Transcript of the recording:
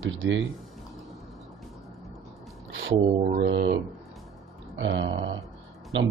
Per day for number.